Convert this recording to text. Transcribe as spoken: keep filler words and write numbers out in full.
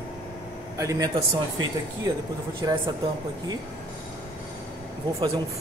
A alimentação é feita aqui, ó. Depois eu vou tirar essa tampa aqui. Vou fazer um